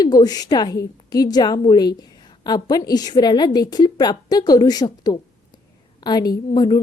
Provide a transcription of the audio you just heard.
गोष्ट आहे की ज्यामुळे आपण ईश्वराला देखील प्राप्त करू शकतो. आणि म्हणून.